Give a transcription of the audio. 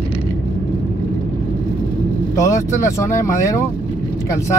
Todo esto es la zona de Madero, Calzada.